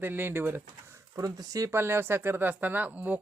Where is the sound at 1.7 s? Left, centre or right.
Right.